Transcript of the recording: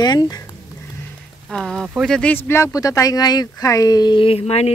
For today's vlog, punta tayo ngayon kay Manny.